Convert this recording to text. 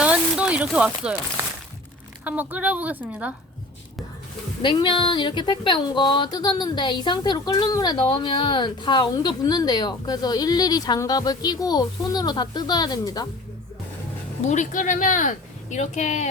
면도 이렇게 왔어요. 한번 끓여보겠습니다. 냉면 이렇게 택배 온 거 뜯었는데 이 상태로 끓는 물에 넣으면 다 엉겨 붙는데요. 그래서 일일이 장갑을 끼고 손으로 다 뜯어야 됩니다. 물이 끓으면 이렇게.